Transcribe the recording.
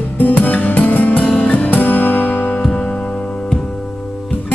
(no speech)